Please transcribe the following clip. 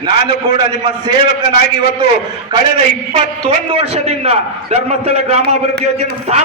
ನಾನು ಕೂಡ ನಿಮ್ಮ ಸೇವಕನಾಗಿ ಇವತ್ತು ಕಳೆದ 21 ವರ್ಷದಿಂದ ಧರ್ಮಸ್ಥಳ ಗ್ರಾಮಾಭಿವೃದ್ಧಿ ಯೋಜನೆ.